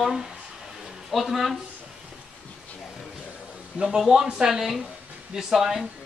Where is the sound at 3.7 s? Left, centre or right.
Centre.